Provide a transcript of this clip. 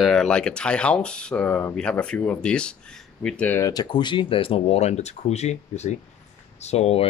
Like a Thai house. We have a few of these with the jacuzzi. There's no water in the jacuzzi, you see. So.